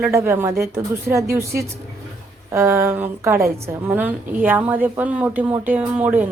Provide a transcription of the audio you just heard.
डब्यामध्ये तर दुसऱ्या दिवशीच काढायचं. म्हणून यामध्ये पण मोठे मोठे मोड.